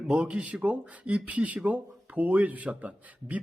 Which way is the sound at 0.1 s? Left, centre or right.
Right.